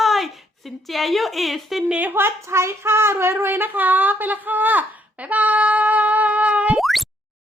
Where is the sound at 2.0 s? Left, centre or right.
Right.